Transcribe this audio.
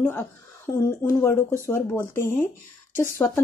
उन वर्णों को स्वर बोलते हैं जो स्वतंत्र।